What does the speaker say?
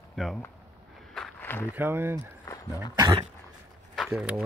No. Are they coming? No. Okay, well,